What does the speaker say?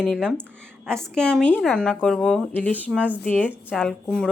নিলাম। আজকে আমি রান্না করব ইলিশ মাছ দিয়ে চাল কুমড়ো।